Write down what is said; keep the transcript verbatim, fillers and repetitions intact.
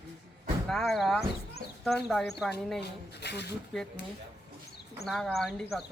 नाग हा स्तनधारी प्राणी नाही, तो दूध पित नाही. नाग हा अंडी खातो.